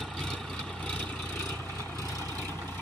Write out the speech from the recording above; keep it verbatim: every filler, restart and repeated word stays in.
(no speech)